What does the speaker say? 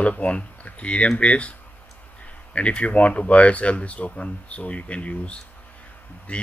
On Ethereum base, and if you want to buy or sell this token, so you can use these.